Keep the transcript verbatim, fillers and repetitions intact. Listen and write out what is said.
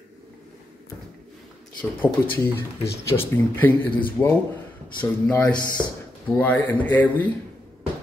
So property has just been painted as well. So nice, bright and airy.